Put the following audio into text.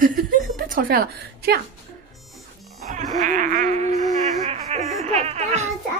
太草率了，这样。